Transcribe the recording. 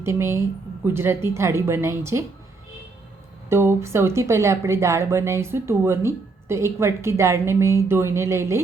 તે મેં ગુજરાતી થાળી બનાવી છે. તો સૌથી પહેલાં આપણે દાળ બનાવીશું તુવરની. તો એક વાટકી દાળને મેં ધોઈને લઈ લઈશ.